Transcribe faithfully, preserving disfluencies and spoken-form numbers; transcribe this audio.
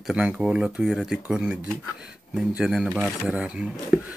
ನಂಕ್ ಓಲ್ಲ ತೂಯೆರೆ ತಿಕ್ಕೊಂದಿಜ್ಜಿ. ಇಂಚ ನೆನ್ ಬಾರ್ಸೆರೆ ಆಪುಂಡು.